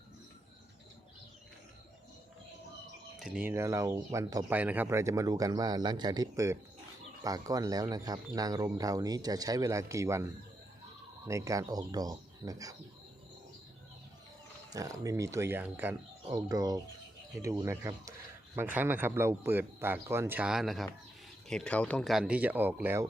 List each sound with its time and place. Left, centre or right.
3.2 s speech: centre
14.7 s speech: centre